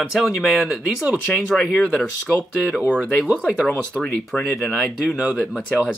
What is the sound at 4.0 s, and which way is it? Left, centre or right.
Speech, centre.